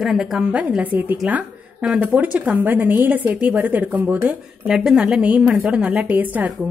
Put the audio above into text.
அந்த கம்பை இதில் சேர்த்திக்கலாம். நம்ம அந்த பொடிச்ச கம்பை இந்த நெய்யில் சேர்த்தி வறுத்து எடுக்கும்போது லட்டு நல்லா நெய் மணத்தோட நல்லா டேஸ்ட்டாக இருக்கும்.